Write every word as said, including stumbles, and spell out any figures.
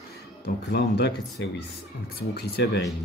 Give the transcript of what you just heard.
Donc lambda كتساوي، نكتبو كتابة علمية.